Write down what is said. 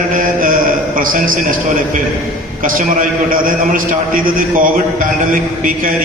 Presence നെസ്റ്റോയിൽ എപ്പോഴും customer ആയിക്കോട്ടെ, അതായത് നമ്മൾ സ്റ്റാർട്ട് ചെയ്തത് കോവിഡ് പാൻഡമിക് പീക്കായിരിക്കും.